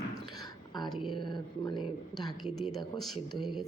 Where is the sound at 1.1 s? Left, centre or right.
Centre.